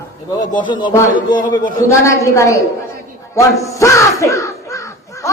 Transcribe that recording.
বাবা বসেন, অবশ্যই দোয়া হবে, বসেন। ক্ষুধা লাগলে পারে ওর যা আছে।